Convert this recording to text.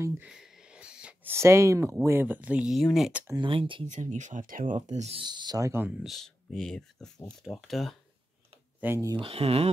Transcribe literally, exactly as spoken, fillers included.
Same with the Unit nineteen seventy-five Terror of the Zygons with the Fourth Doctor. Then you have